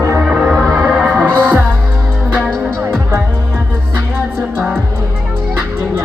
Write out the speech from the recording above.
เพราะฉันนั้นไม่อยากจะเสียเธอไป ยังอยาก